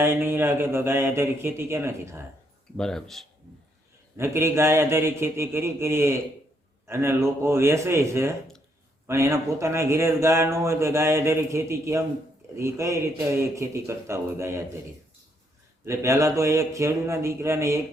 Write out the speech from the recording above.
નહીં રાખે તો ગાય આધારિત ખેતી કેનાથી થાય? બરાબર છે. નકરી ગાય આધારિત ખેતી કરી કરી અને લોકો વેચે છે, પણ એના પોતાના ઘેરે જ ગાય ન હોય તો ગાય આધારિત ખેતી કેમ, એ કઈ રીતે એ ખેતી કરતા હોય ગાય આધારિત? એટલે પહેલાં તો એક ખેડૂતના દીકરાને એક.